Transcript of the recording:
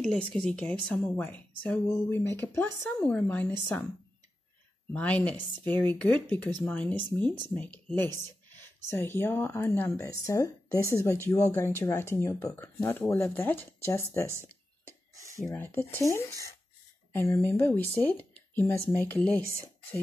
Less because he gave some away. So will we make a plus sum or a minus sum? Minus. Very good, because minus means make less. So here are our numbers. So this is what you are going to write in your book. Not all of that, just this. You write the 10. And remember we said he must make less. So